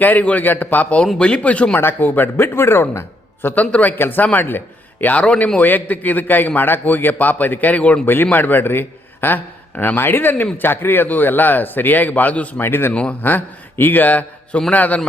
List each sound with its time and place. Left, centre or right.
0.0 s a man's voice: left
1.8 s a man's voice: left
8.0 s a man's voice: left
12.6 s a man's voice: left
12.9 s a man's voice: centre
13.2 s a man's voice: left